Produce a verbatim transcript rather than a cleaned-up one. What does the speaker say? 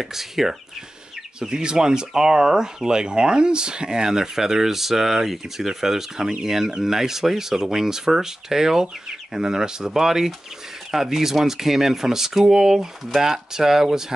Here. So these ones are leghorns, and their feathers, uh, you can see their feathers coming in nicely. So the wings first, tail, and then the rest of the body. Uh, these ones came in from a school that uh, was